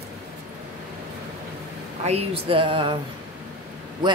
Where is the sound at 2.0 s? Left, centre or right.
Right.